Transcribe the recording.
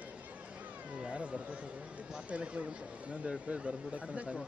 ಯಾರೋ ಬರ್ಕೋತಾರೆ. ವಾರ್ತಾ ಇಲಾಖೆ. ಇನ್ನೊಂದು ಎರಡು ಪೇಜ್ ಬರ್ದ್ಬಿಡತ್ತ.